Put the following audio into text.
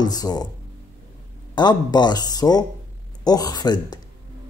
Alzo. Abbasso أخفض.